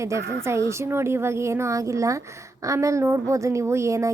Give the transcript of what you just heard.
ಇದೆ ಫ್ರೆಂಡ್ಸ್. ಆ ಯಶು ನೋಡಿ ಇವಾಗ ಏನೂ ಆಗಿಲ್ಲ, ಆಮೇಲೆ ನೋಡ್ಬೋದು ನೀವು ಏನಾಗಿದೆ.